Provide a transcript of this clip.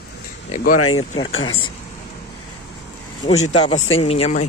Agora ir para casa. Hoje estava sem minha mãe.